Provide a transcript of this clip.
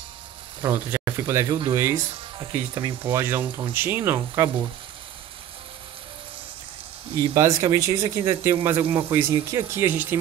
Pronto, já fui pro level 2. Aqui a gente também pode dar um tontinho, não, acabou. E basicamente é isso aqui. Ainda tem mais alguma coisinha aqui. Aqui a gente tem.